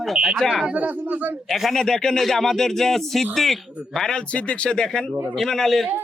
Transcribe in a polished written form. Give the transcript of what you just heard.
আচ্ছা, এখানে দেখেন এই যে আমাদের যে সিদ্দিক, ভাইরাল সিদ্দিক, সে দেখেন ইমান আলীর।